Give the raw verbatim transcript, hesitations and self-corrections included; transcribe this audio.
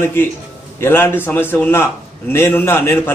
ఎలాంటి సమస్య ఉన్నా నేనున్నా నేను.